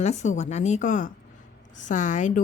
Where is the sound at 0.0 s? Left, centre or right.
Left.